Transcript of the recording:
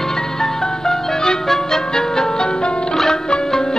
(no speech)